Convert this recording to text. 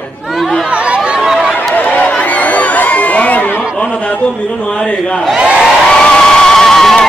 Bono tata omino noare igaa.